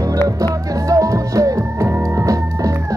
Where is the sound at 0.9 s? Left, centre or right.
Right.